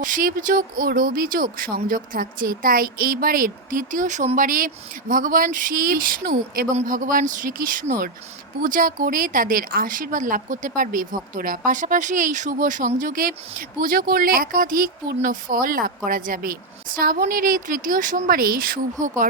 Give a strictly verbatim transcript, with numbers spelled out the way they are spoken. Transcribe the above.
শিবযোগ ও রবিযোগ সংযোগ থাকছে। তাই এইবারের তৃতীয় সোমবারে ভগবান শিব, বিষ্ণু এবং ভগবান শ্রীকৃষ্ণর পূজা করে তাদের আশীর্বাদ লাভ করতে পারবে ভক্তরা। পাশাপাশি এই শুভ সংযোগে পুজো করলে একাধিক পূর্ণ ফল লাভ করা যাবে। শ্রাবণের এই তৃতীয় সোমবারে শুভ কর্ম।